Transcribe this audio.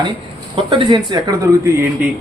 కానీ కొత్త డిజైన్స్ ఎక్కడ దొరుకుతాయి ఏంటి?